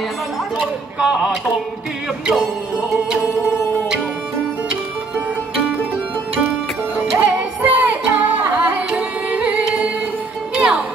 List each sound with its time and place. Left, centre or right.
0.9 s speech: centre
7.2 s music: right
8.9 s carnatic music: right
10.5 s music: centre